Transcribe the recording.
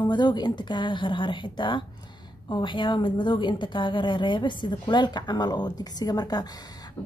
Madowga inta kaaga harhara xitaa oo waxyaaba madmadowga inta kaaga reereebe, sida kuleelka camal oo digsiga markaa.